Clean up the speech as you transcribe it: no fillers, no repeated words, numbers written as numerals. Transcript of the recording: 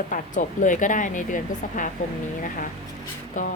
ตัดจบเลยก็ได้ในเดือนพฤษภาคมนี้นะคะ ก็